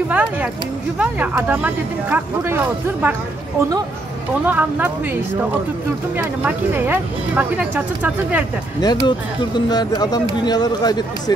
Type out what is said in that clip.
Var ya, dünkü var ya, adama dedim kalk buraya otur, bak onu anlatmıyor işte. Oturtturdum yani makineye, makine çatır çatır verdi. Nerede oturtturdun verdi? Adam dünyaları kaybetmiş.